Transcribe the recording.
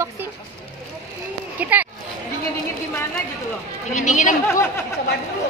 Unboxing. Kita dingin-dingin gimana gitu loh. Dingin-dingin empuk. Coba dulu.